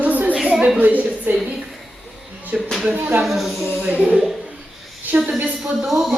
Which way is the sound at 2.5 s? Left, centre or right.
Right.